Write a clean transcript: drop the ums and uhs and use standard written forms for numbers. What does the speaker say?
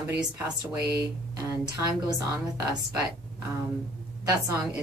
Somebody who's passed away, and time goes on with us, but that song